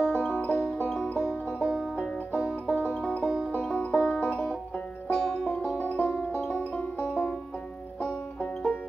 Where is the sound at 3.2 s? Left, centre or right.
Centre.